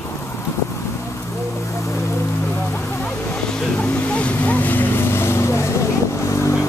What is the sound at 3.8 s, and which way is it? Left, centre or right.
Vehicle, centre.